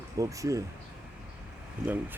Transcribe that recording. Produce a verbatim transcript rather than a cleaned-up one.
없이 그냥.